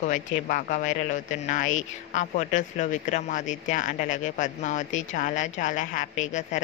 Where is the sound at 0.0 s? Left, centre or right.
Left.